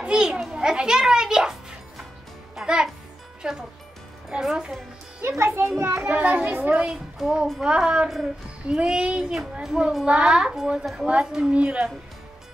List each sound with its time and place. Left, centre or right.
0.0 s a child's voice: centre
2.5 s music: centre
3.4 s speech: centre
5.4 s a child's voice: right
5.9 s a child's voice: right